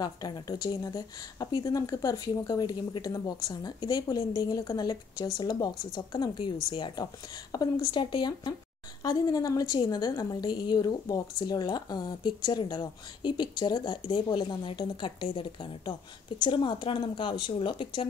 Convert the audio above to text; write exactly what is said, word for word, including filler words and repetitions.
ക്രാഫ്റ്റാണ് കേട്ടോ ചെയ്യുന്നത്. അപ്പോൾ ഇത് നമുക്ക് പെർഫ്യൂമൊക്കെ മേടിക്കുമ്പോൾ കിട്ടുന്ന ബോക്സാണ്. ഇതേപോലെ എന്തെങ്കിലുമൊക്കെ നല്ല പിക്ചേഴ്സുള്ള ബോക്സസൊക്കെ നമുക്ക് യൂസ് ചെയ്യാം കേട്ടോ. അപ്പോൾ നമുക്ക് സ്റ്റാർട്ട് ചെയ്യാം. ആദ്യം തന്നെ നമ്മൾ ചെയ്യുന്നത് നമ്മളുടെ ഈ ഒരു ബോക്സിലുള്ള പിക്ചർ ഉണ്ടല്ലോ, ഈ പിക്ചർ ഇതേപോലെ നന്നായിട്ടൊന്ന് കട്ട് ചെയ്തെടുക്കുകയാണ് കേട്ടോ. പിക്ചർ മാത്രമാണ് നമുക്ക് ആവശ്യമുള്ളൂ. പിക്ചർ.